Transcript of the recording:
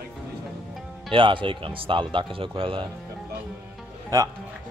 Ja, zeker. En het stalen dak is ook wel. Ja.